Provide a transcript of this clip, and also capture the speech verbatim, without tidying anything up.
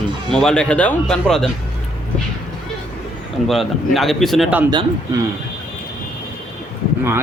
Mobile রেখে দাও, pan পরা দেন, প্যান পরা দেন, আগে পিছনে টান দেন। হুম।